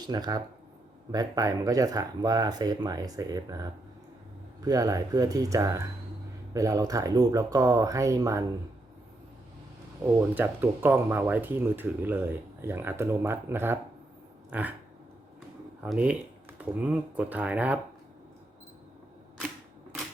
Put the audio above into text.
นะครับ back ไปมันก็จะถามว่า save ไหม save นะครับ เพื่ออะไรเพื่อที่จะเวลาเราถ่ายรูปแล้วก็ให้มันโอนจากตัวกล้องมาไว้ที่มือถือเลยอย่างอัตโนมัตินะครับ อ่ะคราวนี้ผมกดถ่ายนะครับ